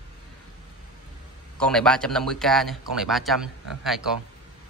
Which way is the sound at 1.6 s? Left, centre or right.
Centre.